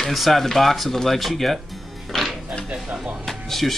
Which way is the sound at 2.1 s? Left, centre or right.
Centre.